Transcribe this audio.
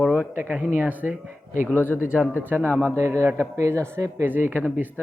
বড় একটা কাহিনী আছে। এগুলো যদি জানতে চান, আমাদের একটা পেজ আছে, পেজে এখানে বিস্তারিত।